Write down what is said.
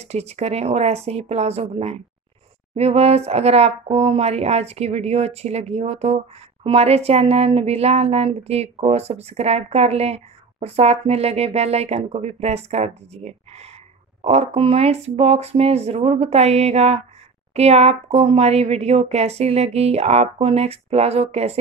Stitch करें और ऐसे ही प्लाज़ो बनाएं। व्यूवर्स, अगर आपको हमारी आज की वीडियो अच्छी लगी हो तो हमारे channel Nabila online boutique को सब्सक्राइब कर लें और साथ में लगे बेल आइकन को भी प्रेस कर दीजिए और कमेंट्स बॉक्स में ज़रूर बताइएगा कि आपको हमारी वीडियो कैसी लगी, आपको नेक्स्ट प्लाज़ो कैसे।